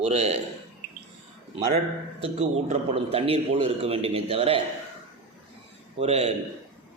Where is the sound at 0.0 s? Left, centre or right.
Centre.